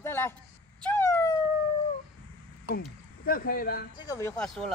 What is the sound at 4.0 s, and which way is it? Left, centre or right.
Speech, centre.